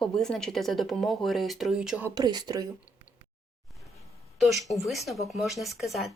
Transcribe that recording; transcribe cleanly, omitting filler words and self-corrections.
Визначити за допомогою реєструючого пристрою. Тож у висновок можна сказати,